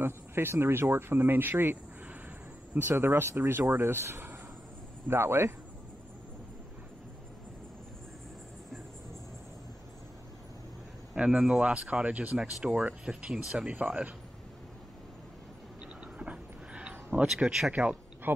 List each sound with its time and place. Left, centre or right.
0.0 s speech: right
2.9 s speech: right
11.1 s speech: centre
12.4 s speech: centre
13.7 s speech: right
16.2 s a sound: centre
17.5 s speech: centre
17.7 s a sound: right